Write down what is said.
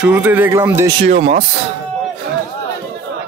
শুরুতে দেখলাম দেশীয় মাছ।